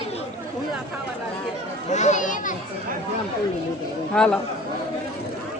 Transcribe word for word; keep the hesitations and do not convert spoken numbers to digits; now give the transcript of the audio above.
હાલો.